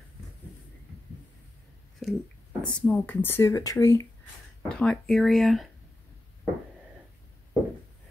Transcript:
A small conservatory type area.